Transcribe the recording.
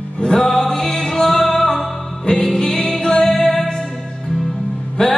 With all these long, aching glances.